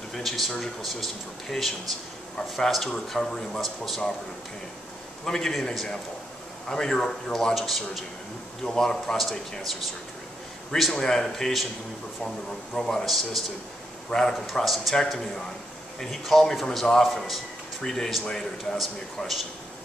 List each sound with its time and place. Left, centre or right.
0.1 s speech: centre
3.6 s speech: centre
5.2 s speech: centre
7.5 s speech: centre
8.6 s speech: centre
10.8 s speech: centre
12.7 s speech: centre
13.0 s speech: centre
18.8 s speech: centre